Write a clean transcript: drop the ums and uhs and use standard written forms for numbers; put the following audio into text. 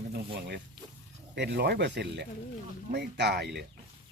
ไม่ต้องห่วงเลย เป็น100%เลย ไม่ตายเลย